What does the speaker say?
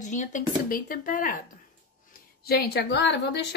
Tem que ser bem temperado. Gente, agora vou deixar.